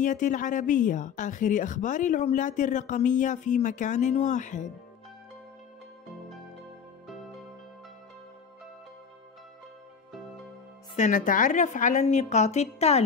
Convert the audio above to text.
العربية، آخر أخبار العملات الرقمية في مكان واحد. سنتعرف على النقاط التالية.